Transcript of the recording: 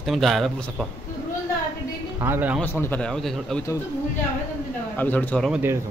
तो मैं गायब है पूरा सफा। तो रोज लगा के डेली। हाँ लगाऊंगा सोने पहले लगाऊंगा, अभी तो भूल जाओगे जल्दी लगा। अभी थोड़ी छोड़ रहा हूँ मैं, देर।